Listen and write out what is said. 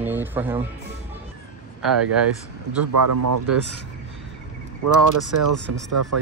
Need for him. All right, guys, I just bought him all this with all the sales and stuff.